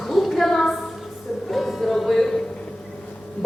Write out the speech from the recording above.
Клуб для нас сюрприз зробив.